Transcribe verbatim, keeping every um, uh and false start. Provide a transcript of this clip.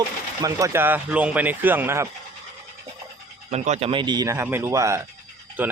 มันก็จะลงไปในเครื่องนะครับ มันก็จะไม่ดีนะครับ ไม่รู้ว่า